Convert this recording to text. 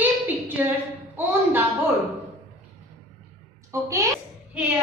Picture on the board. Okay, here.